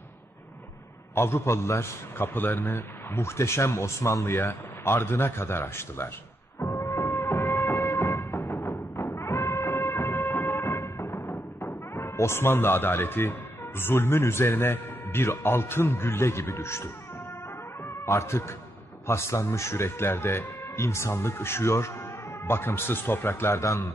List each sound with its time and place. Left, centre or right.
1.1 s a man's voice: left
6.6 s music: left
8.5 s music: left
11.1 s speech: left
18.0 s a man's voice: left